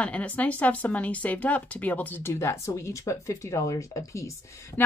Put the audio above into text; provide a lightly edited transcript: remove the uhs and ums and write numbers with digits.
And it's nice to have some money saved up to be able to do that. So we each put $50 a piece. Now,